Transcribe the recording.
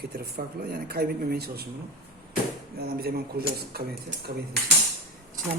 Tarafı farklı. Yani kaybetmemeye çalışın bunu. Yani biz hemen kuracağız kabinetin içine. İçinden.